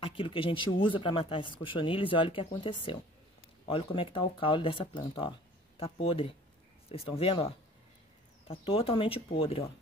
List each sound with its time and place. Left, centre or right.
0.0 s speech: left